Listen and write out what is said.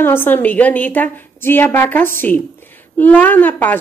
Nossa amiga Anitta de abacaxi. Lá na página